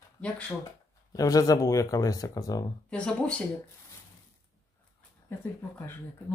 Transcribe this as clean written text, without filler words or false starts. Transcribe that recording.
Як що? Я вже забув, як Олеся казала. Ти забувся як? Я тобі покажу, як.